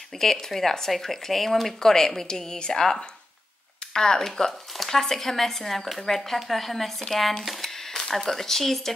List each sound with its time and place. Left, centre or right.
0.2 s speech: centre
7.6 s a sound: centre
8.1 s speech: centre